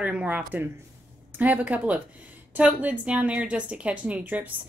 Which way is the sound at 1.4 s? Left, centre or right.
Right.